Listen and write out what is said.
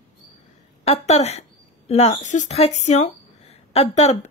الطرح la soustraction، الضرب.